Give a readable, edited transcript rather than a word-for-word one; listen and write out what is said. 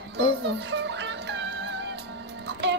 איזה?